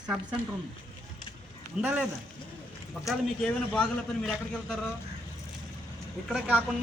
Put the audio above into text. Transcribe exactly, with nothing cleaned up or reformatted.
Sub centre ఉంది, ఉందా లేదా? ఒకవేళ మీకు ఏమైనా బాగోలేకపోయినా మీరు ఎక్కడికి వెళ్తారు? ఇక్కడ కాకుండా.